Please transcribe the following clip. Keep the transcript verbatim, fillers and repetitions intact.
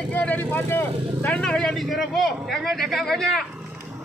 Daripada tanah yang diceroboh, jangan cakap banyak.